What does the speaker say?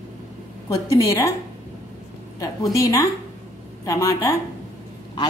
కొత్తిమీర, పుదీనా, టమాటా.